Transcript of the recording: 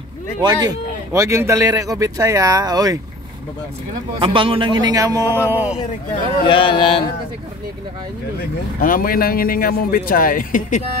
Wag yung daliri ko, Bitsay, ha. Oy. Ang bango ng hininga mo. Yan, yan. Kasi karne kinakain niyo. Ang amoy ng hininga mo, Bitsay.